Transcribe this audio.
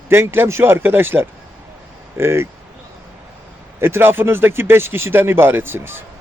Denklem şu arkadaşlar. Etrafınızdaki 5 kişiden ibaretsiniz.